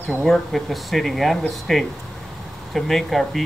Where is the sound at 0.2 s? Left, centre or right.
Centre.